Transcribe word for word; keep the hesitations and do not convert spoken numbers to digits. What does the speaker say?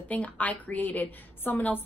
The thing I created, someone else.